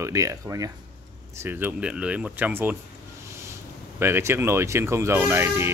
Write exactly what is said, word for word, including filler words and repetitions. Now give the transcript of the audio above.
Nội địa các bác nhé. Sử dụng điện lưới một trăm vôn. Về cái chiếc nồi chiên không dầu này thì.